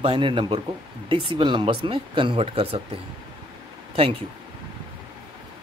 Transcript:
Binary number को decimal numbers में convert कर सकते हैं। Thank you.